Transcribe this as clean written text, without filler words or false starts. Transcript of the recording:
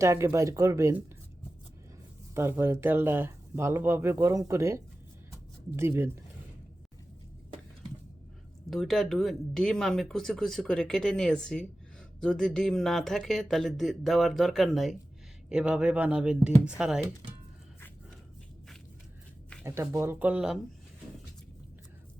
আগে বাইর করবেন, তারপরে তেলটা ভালোভাবে গরম করে দিবেন। দুইটা ডিম আমি কুচি কুচি করে কেটে নিয়েছি। যদি ডিম না থাকে তাহলে দেওয়ার দরকার নাই, এভাবে বানাবেন ডিম ছাড়াই। একটা বল করলাম।